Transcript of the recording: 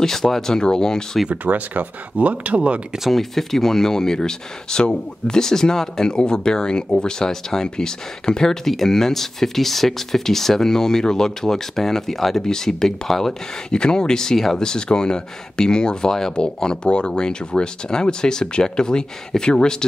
Slides under a long sleeve or dress cuff. Lug to lug, it's only 51 millimeters, so this is not an overbearing, oversized timepiece. Compared to the immense 56, 57 millimeter lug to lug span of the IWC Big Pilot, you can already see how this is going to be more viable on a broader range of wrists. And I would say subjectively, if your wrist